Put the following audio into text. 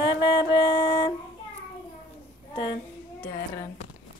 Dun, dun, dun.